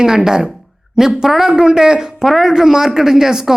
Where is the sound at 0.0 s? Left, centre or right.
Right.